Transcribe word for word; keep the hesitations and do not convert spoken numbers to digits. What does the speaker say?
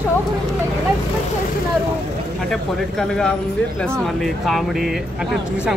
Show గురించి like ఎలా expect చేస్తున్నారు? అంటే పొలిటికల్ గా ఉంది, ప్లస్ మళ్ళీ కామెడీ అంటే చూసాం.